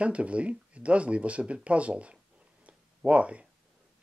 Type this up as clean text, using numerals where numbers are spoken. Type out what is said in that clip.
Attentively, it does leave us a bit puzzled. Why?